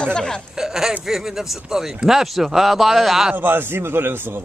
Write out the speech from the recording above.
هاي في من نفس الطريق. نفسه هذا على 4 سنين بطلع بالصفر.